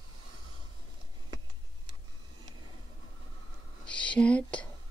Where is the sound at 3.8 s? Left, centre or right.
Centre.